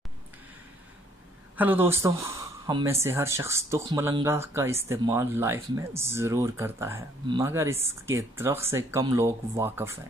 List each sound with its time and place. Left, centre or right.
1.6 s speech: centre